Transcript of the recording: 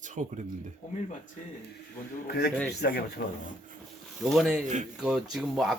쳐 그랬는데. 호밀밭이 기본적으로 그래서 비싸게 쳐요. 요번에 그 지금 뭐.